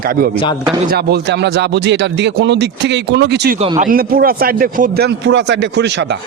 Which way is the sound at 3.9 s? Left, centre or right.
Right.